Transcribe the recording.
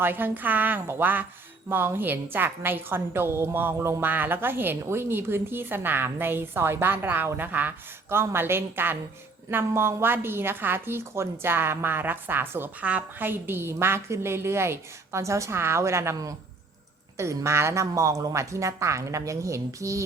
อยข้างๆ บอกว่ามองเห็นจากในคอนโดมองลงมา แล้วก็เห็นอุ้ยมีพื้นที่สนามในซอยบ้านเรานะคะ ก็มาเล่นกันนำมองว่าดีนะคะที่คนจะมารักษาสุขภาพให้ดีมากขึ้นเรื่อยๆ ตอนเช้าๆ เวลานำ ตื่นมาแล้วนำมองลงมาที่หน้าต่างเนี่ยนำยังเห็นพี่